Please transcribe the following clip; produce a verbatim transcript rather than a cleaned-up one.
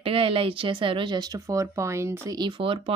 ఇలా ఇచ్చేసారు just four points. ఈ ఫోర్.